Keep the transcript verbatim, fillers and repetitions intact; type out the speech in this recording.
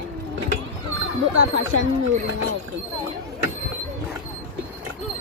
Bu da paşanın uğruna olsun.